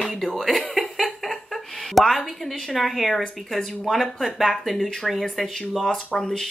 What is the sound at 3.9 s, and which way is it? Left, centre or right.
Speech, centre.